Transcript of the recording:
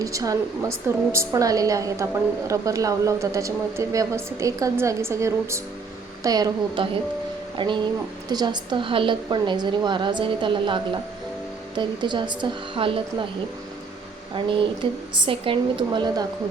छान मस्त रूट्स पण आलेले आहेत. आपण रबर लावलं होतं त्याच्यामुळे ते व्यवस्थित एकाच जागी सगळे रूट्स तयार होत आहेत आणि ते जास्त हालत पण नाही. जरी वारा जरी त्याला लागला तरी ते जास्त हालत नाही. आणि इथे सेकंड मी तुम्हाला दाखवते.